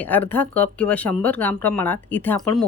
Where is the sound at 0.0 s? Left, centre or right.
Centre.